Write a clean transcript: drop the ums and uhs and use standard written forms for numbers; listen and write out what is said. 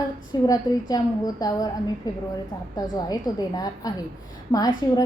शिवरात्रीच्या मुहूर्तावर आम्ही फेब्रुवारीचा हप्ता जो आहे तो देणार आहे. महाशिवरात्री.